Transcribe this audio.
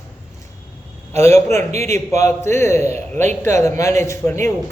அதுக்கப்புறம் டிடி பார்த்து லைட்டாக அதை மேனேஜ் பண்ணி.